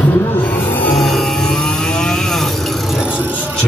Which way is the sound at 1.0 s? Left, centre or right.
Centre.